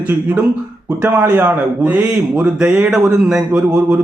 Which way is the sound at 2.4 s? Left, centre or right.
Centre.